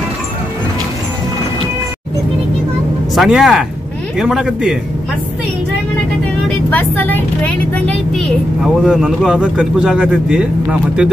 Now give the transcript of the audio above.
ಸಾನಿಯಾ, ಏನ್ ಮಾಡಾಕತ್ತಿ? ಮಸ್ತ್ ಎಂಜಾಯ್ ಮಾಡಕತ್ತೆ ನೋಡಿ. ಬಸ್ ಅಲ್ಲ, ಟ್ರೈನ್ ಇದ್ದಂಗ ಐತಿ. ಹೌದು, ನನಗೂ ಅದ ಕನ್ಫ್ಯೂಸ್ ಆಗತೈತಿ. ನಾ ಹತ್ತಿದ್ದೆ.